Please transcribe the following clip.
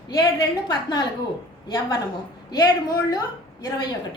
7 2 14 యవ్వనము, 7 3 21.